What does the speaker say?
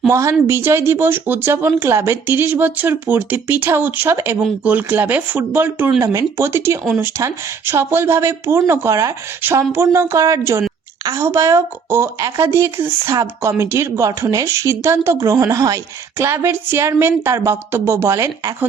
মহান বিজয় দিবস উদযাপন ক্লাবে 30 বছর পূর্তি পিঠা উৎসব এবং গোল ক্লাবে ফুটবল টুর্নামেন্ট প্রতিটি অনুষ্ঠান সফলভাবে সম্পূর্ণ করার জন্য আহ্বায়ক ও একাধিক সাব কমিটির গঠনের সিদ্ধান্ত গ্রহণ হয়। ক্লাবের চেয়ারম্যান তার বক্তব্য বলেন, এখন।